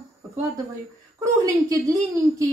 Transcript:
Выкладываю. Кругленькие, длинненькие.